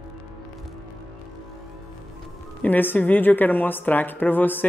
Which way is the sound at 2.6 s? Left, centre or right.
Left.